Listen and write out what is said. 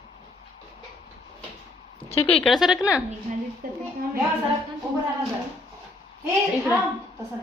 चिकू, इकडे सरक ना. निघालीत का ते? देवा, जरा उभं राहा ना जरा. हे थांब, तसं.